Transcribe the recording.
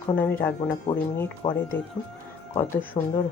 এখন আমি রাখবো না, 20 মিনিট পরে দেখুন কত সুন্দর।